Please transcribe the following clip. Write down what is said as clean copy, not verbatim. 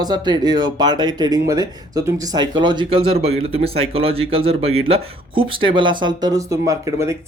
Part आहे ट्रेडिंगमध्ये. जर तुमची सायकोलॉजिकल जर बघितलं, तुम्ही सायकोलॉजिकल जर बघितलं, खूप स्टेबल असाल तरच तुम्ही मार्केटमध्ये.